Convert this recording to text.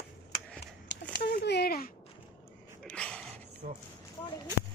ତମଠୁ ଏଇଟା।